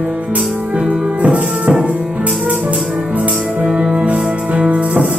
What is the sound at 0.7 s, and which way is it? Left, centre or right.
Music, right.